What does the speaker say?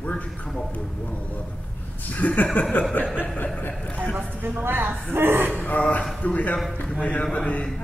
Where'd you come up with 111? I must have been the last. Do we have any